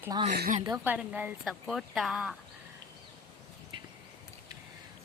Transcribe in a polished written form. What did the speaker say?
அதோ பாருங்கள் சப்போட்டா.